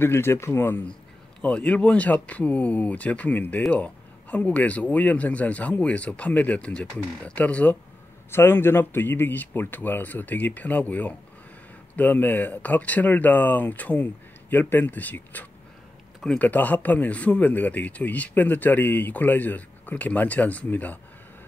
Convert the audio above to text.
드릴 제품은 일본 샤프 제품인데요. 한국에서 OEM 생산해서 한국에서 판매되었던 제품입니다. 따라서 사용 전압도 220V가라서 되게 편하고요. 그 다음에 각 채널당 총 10밴드씩, 그러니까 다 합하면 20밴드가 되겠죠. 20밴드짜리 이퀄라이저 그렇게 많지 않습니다.